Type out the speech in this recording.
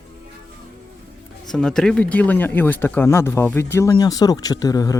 Це на 3 відділення і ось така на 2 відділення 44 гривні.